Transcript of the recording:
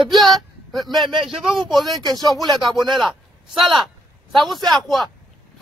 Bien, mais je veux vous poser une question, vous les Gabonais là. Ça là, ça vous sert à quoi?